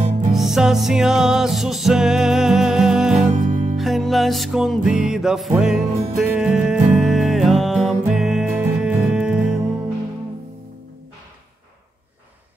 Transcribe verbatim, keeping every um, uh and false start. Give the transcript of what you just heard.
Sacia su sed en la escondida fuente. Amén.